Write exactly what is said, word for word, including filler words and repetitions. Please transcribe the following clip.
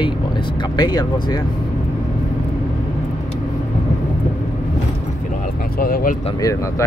O Escapey, algo así. Aquí nos alcanzó de vuelta, miren, atrás.